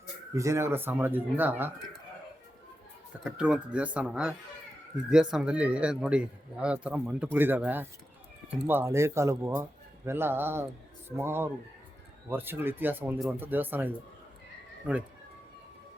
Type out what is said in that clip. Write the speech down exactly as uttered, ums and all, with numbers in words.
ವಿಜಯನಗರ ಸಾಮ್ರಾಜ್ಯದಿಂದ ಕಟ್ಟಿರುವಂಥ ದೇವಸ್ಥಾನ. ಈ ದೇವಸ್ಥಾನದಲ್ಲಿ ನೋಡಿ ಯಾವ್ಯಾವ ಥರ ಮಂಟಪಗಳಿದ್ದಾವೆ. ತುಂಬ ಹಳೆಯ ಕಾಲವು ಇವೆಲ್ಲ, ಸುಮಾರು ವರ್ಷಗಳ ಇತಿಹಾಸ ಹೊಂದಿರುವಂಥ ದೇವಸ್ಥಾನ ಇದು ನೋಡಿ.